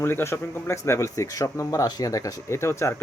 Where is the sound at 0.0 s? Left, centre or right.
Left.